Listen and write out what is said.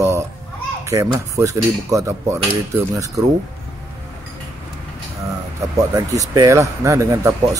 Cam lah. First kali buka tapak radiator punya skru. Tapak tangki spare lah. Nah, dengan tapak.